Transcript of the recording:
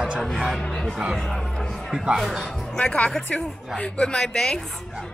Cat you had with the peacock. My cockatoo? Yeah. With my bangs? Yeah.